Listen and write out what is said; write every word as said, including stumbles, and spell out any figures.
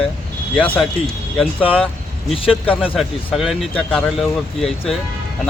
यासाठी यांचा निषेध करण्यासाठी सगळ्यांनी त्या कार्यालयावरती यायचं आहे आणि.